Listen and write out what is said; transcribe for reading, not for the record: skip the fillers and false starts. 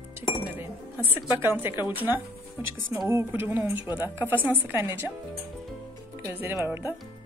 Çektim bebeğim. Ha, sık bakalım tekrar ucuna. Uç kısmı. Oo, kocaman olmuş bu da. Kafasına sık anneciğim. Gözleri var orada.